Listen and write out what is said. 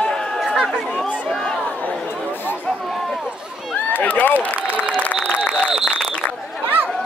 There you go.